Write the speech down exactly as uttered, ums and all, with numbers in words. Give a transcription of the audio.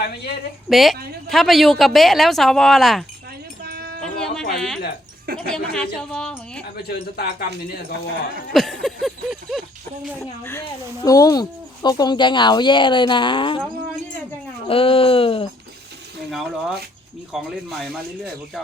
ไปมาเยอะดิ เบ๊ะถ้าไปอยู่กับเบ๊ะแล้วสวล่ะ ไปหรือเปล่า ก็เทียวมาหา ปล่อยนี่แหละ ก็เทียวมาหาชวอย่างเงี้ย ให้ไปเชิญชะตากรรมอยู่เนี่ยสว คงเลยเหงาแย่เลยเนาะ ลุงก็คงจะเหงาแย่เลยนะ สวนี่แหละจะเหงา เออ ไม่เหงาหรอกมีของเล่นใหม่มาเรื่อยๆพวกเจ้า